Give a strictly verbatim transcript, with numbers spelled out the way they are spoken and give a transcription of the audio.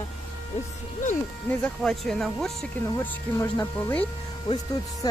Ось, ну, не захвачує на горщики, на горщики можна полити. Ось тут все.